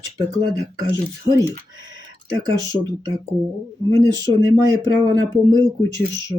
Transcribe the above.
Пекла, так кажуть, згорів. Так а що тут такого? У мене що, немає права на помилку чи що?